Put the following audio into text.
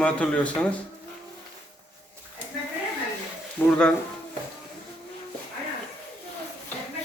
Hatırlıyorsanız. Buradan.